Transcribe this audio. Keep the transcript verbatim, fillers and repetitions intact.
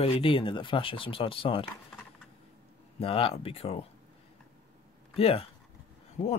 L E D in there that flashes from side to side. Now that would be cool. But yeah, what